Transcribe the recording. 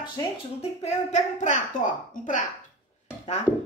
Gente, não tem que pegar, pega um prato, ó, um prato, tá?